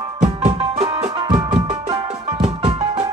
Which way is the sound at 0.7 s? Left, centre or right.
Centre.